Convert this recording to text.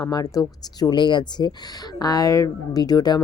আমার তো চলে গেছে। আর ভিডিওটা।